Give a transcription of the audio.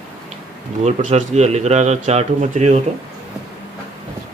Google पर search किया, लिख रहा था चार ठो मछली हो तो।